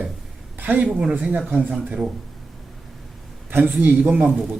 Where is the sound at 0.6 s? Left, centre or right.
Right.